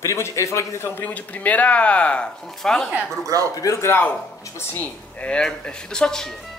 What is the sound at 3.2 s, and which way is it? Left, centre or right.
Speech, right.